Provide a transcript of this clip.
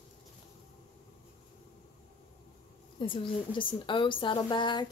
This was just an O saddlebag.